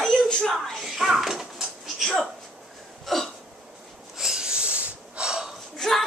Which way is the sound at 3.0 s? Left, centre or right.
Centre.